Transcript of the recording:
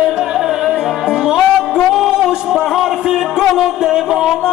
ما گوش به حرف گل و دیوانه.